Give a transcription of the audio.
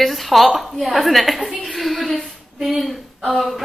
It was just hot, wasn't it? I think if we would have been in our